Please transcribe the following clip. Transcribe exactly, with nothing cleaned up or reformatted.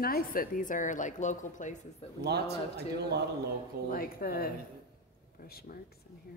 Nice that these are like local places that we know of Lots of, I do a lot of local. Like the uh, brush marks in here.